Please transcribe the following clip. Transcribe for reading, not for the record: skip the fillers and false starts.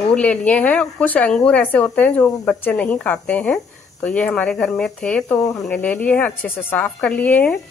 अंगूर ले लिए हैं। कुछ अंगूर ऐसे होते हैं जो बच्चे नहीं खाते हैं, तो ये हमारे घर में थे तो हमने ले लिए हैं, अच्छे से साफ कर लिए हैं।